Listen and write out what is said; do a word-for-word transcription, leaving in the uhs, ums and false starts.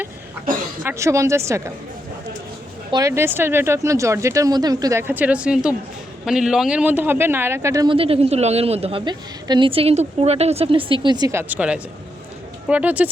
আটশো পঞ্চাশ টাকা। পরের ড্রেসটা আসবে, এটা আপনার জর্জেটের মধ্যে, আমি একটু দেখাচ্ছি। এটা হচ্ছে কিন্তু মানে লংয়ের মধ্যে হবে, নায়রা কাটের মধ্যে, এটা কিন্তু লংয়ের মধ্যে হবে। এটা নিচে কিন্তু পুরোটা হচ্ছে আপনার সিকুয়েন্সি কাজ করা যায়, পুরোটা হচ্ছে।